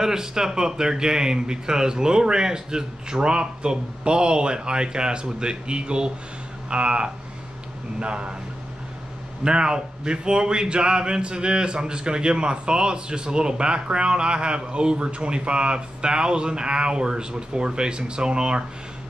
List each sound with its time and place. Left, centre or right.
0.0 s speech: centre
9.4 s speech: right